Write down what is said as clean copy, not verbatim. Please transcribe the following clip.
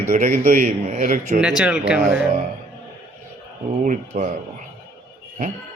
এটা কিন্তু natural camera. ওরে বাবা, হ্যাঁ।